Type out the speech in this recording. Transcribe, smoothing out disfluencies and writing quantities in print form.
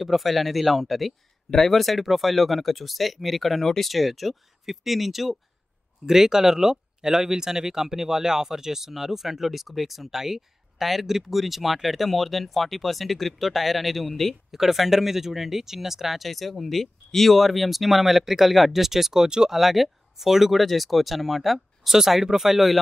Profile అనేది ఇలా ఉంటుంది. డ్రైవర్ సైడ్ ప్రొఫైల్లో కనుక చూస్తే మీరు ఇక్కడ నోటీస్ చేయొచ్చు, 15 ఇంచు గ్రే కలర్లో ఎలాయ్ వీల్స్ అనేవి కంపెనీ వాళ్ళే ఆఫర్ చేస్తున్నారు. ఫ్రంట్లో డిస్క్ బ్రేక్స్ ఉంటాయి. టైర్ గ్రిప్ గురించి మాట్లాడితే మోర్ దెన్ 40% గ్రిప్తో టైర్ అనేది ఉంది. ఇక్కడ ఫెండర్ మీద చూడండి, చిన్న స్క్రాచ్ అయితే ఉంది. ఈ ORVMsని మనం ఎలక్ట్రికల్గా అడ్జస్ట్ చేసుకోవచ్చు, అలాగే ఫోల్డ్ కూడా చేసుకోవచ్చు అనమాట. సో సైడ్ ప్రొఫైల్లో ఇలా.